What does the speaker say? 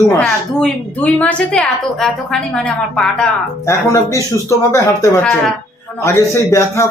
2 মাস। হ্যাঁ, 2 মাসেতে এতখানি মানে আমার পাটা। এখন আপনি সুস্থভাবে হাঁটতে পারছেন। হ্যাঁ, আগে সেই ব্যথা।